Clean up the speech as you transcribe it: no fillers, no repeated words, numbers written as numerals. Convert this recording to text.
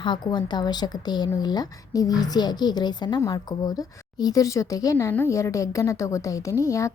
ಹಾಕುವಂಥ ಅವಶ್ಯಕತೆ ಏನೂ ಇಲ್ಲ. ನೀವು ಈಸಿಯಾಗಿ ಎಗ್ ರೈಸನ್ನು ಮಾಡ್ಕೋಬೋದು. ಇದ್ರ ಜೊತೆಗೆ ನಾನು 2 ಎಗ್ಗನ್ನು ತಗೋತಾ ಇದ್ದೀನಿ. ಯಾಕೆ?